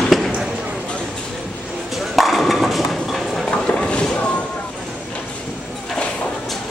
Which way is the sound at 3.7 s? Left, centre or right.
Left.